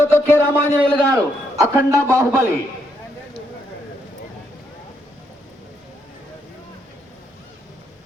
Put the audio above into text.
తొక్కే రామాంజనేయులు గారు, అఖండ బాహుబలి.